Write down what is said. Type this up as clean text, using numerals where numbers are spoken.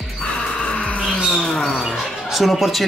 Ah, sono porcellini.